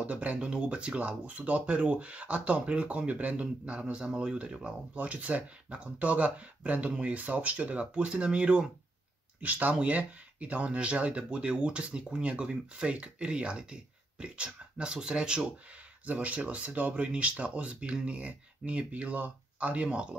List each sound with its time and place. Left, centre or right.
0.0 s speech: right
4.6 s speech: right
9.4 s speech: right
16.1 s speech: right